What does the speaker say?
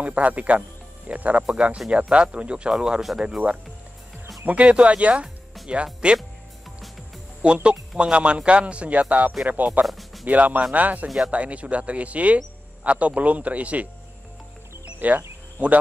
Diperhatikan ya, cara pegang senjata, telunjuk selalu harus ada di luar. Mungkin itu aja ya tip untuk mengamankan senjata api revolver bila mana senjata ini sudah terisi atau belum terisi ya.